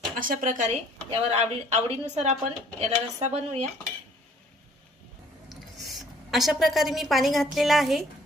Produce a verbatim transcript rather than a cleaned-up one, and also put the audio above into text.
अशा प्रकारे यावर आवडी आवडीनुसार आपण याला रस्सा बनवूया. अशा प्रकारे मी पाणी घातलेलं आहे.